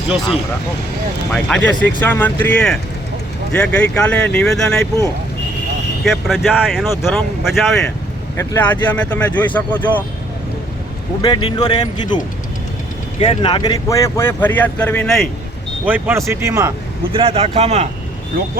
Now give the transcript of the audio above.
જોશી. આજે શિક્ષણ મંત્રીએ જે ગઈકાલે નિવેદન આપ્યું કે પ્રજા એનો ધર્મ બજાવે, એટલે આજે અમે તમે જોઈ શકો છો, કુબેર ડિંડોરે એમ કીધું કે નાગરિકોએ કોઈ ફરિયાદ કરવી નહીં કોઈ પણ સિટીમાં, ગુજરાત આખામાં લોકો.